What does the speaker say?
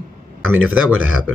I mean, if that were to happen,